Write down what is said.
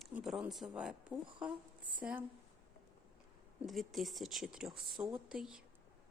Бронзова епоха — це 2300.